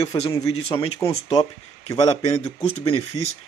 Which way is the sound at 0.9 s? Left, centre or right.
Centre.